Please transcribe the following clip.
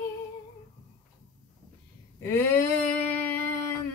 In.